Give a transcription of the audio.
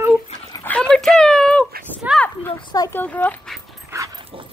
Number two! Stop, you little psycho girl.